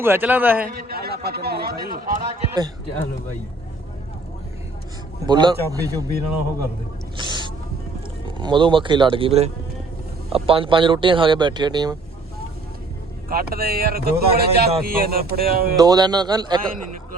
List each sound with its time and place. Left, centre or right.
0.0 s speech: centre
0.8 s speech: right
5.2 s speech: centre
6.1 s speech: right
8.4 s speech: centre
13.2 s speech: right
15.8 s speech: centre